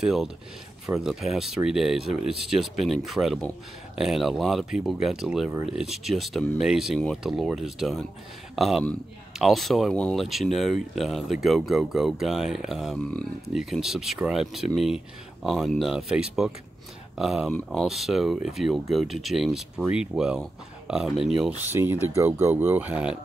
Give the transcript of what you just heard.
Filled for the past 3 days. It's just been incredible. And a lot of people got delivered. It's just amazing what the Lord has done. Also, I want to let you know, the Go, Go, Go guy, you can subscribe to me on Facebook. Also, if you'll go to James Breedwell, and you'll see the Go, Go, Go hat.